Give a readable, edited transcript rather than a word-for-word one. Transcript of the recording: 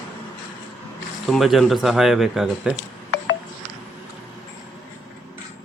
ತುಂಬ ಜನರ ಸಹಾಯ ಬೇಕಾಗುತ್ತೆ.